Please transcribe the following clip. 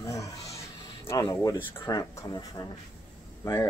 I don't know where this cramp coming from. Man,